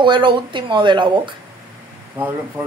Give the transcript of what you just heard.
Fue lo último de la boca. Por